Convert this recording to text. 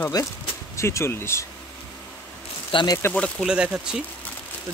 হবে 46। তো আমি একটা প্রোডাক্ট খুলে দেখাচ্ছি। তো।